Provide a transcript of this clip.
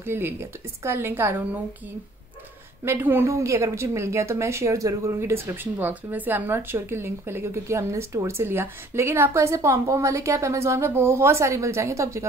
के लिए ले लिया। तो इसका link I don't know कि मैं ढूंढूंगी, अगर मुझे मिल गया तो मैं शेयर जरूर करूंगी डिस्क्रिप्शन बॉक्स में। वैसे I am not sure कि लिंक मिलेगा क्योंकि हमने स्टोर से लिया, लेकिन आपको ऐसे पॉम पॉम वाले कैप अमेजोन में बहुत सारे मिल जाएंगे, तो आप।